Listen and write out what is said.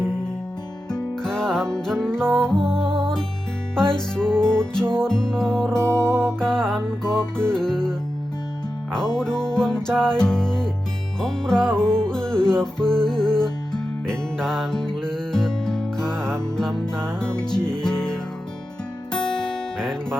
ข้ามถนนไปสู่ชนรอการก่อเกื้อ เอาดวงใจ ของเราเอื้อเฟื้อ เป็นดังเรือข้ามลำน้ำเชี่ยว แบ่งเบา